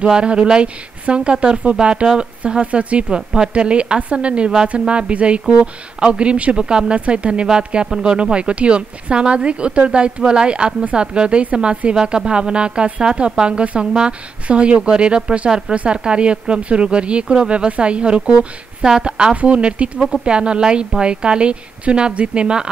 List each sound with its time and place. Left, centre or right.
0.0 s speech: right
6.6 s speech: right